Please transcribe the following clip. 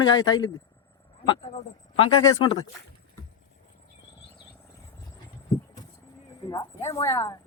తగిలిద్ది, పంకాకి వేసుకుంటుంది. ఏమోయా.